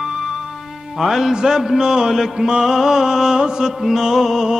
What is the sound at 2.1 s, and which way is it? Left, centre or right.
Mantra, centre.